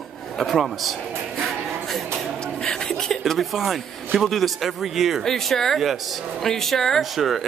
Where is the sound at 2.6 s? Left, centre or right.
Centre.